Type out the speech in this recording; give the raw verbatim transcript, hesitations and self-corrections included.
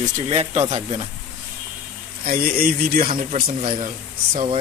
এগুলো একটাও থাকবে না। এই এই video hundred percent viral সবাই।